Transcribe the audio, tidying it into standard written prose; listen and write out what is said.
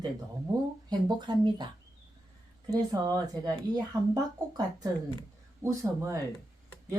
너무 행복합니다. 그래서 제가 이 함박국 같은 웃음을.